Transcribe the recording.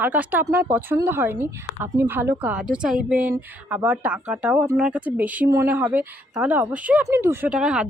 কাজটা আপনার পছন্দ হয়নি, আপনি ভালো কাজও চাইবেন, আবার টাকাটাও আপনার কাছে বেশি মনে হবে, তাহলে অবশ্যই আপনি 200 টাকায় হাত।